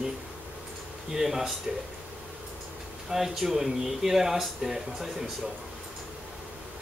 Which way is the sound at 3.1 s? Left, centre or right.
Centre.